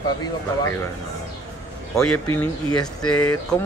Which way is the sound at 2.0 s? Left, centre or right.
Centre.